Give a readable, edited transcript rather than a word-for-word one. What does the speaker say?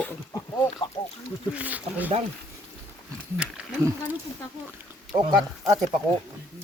Pako, pako. Pakundang. O kat, ate pako.